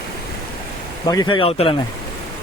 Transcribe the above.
बाकी काही गावतला नाही.